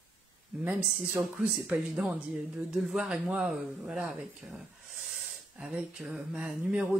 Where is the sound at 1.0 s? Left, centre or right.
Right.